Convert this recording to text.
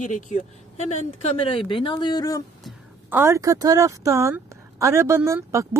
Gerekiyor. Hemen kamerayı ben alıyorum. Arka taraftan arabanın bak bu.